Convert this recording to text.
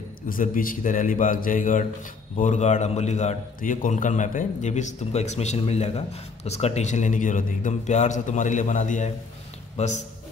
उधर बीच की तरह अलीबाग, जयगढ़, बोरघाट, अंबोली घाट। तो ये कोंकण मैप है, ये भी तुमको एक्सप्लेनेशन मिल जाएगा, तो उसका टेंशन लेने की जरूरत है। एकदम प्यार से तुम्हारे लिए बना दिया है बस।